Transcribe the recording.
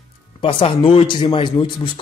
Passar noites e mais noites buscando.